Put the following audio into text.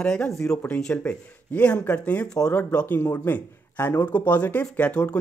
रहेगा? Zero potential पे। ये हम करते हैं forward blocking mode में, एनोड को पॉजिटिव, कैथोड को।